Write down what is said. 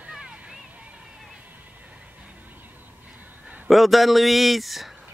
Well done, Louise.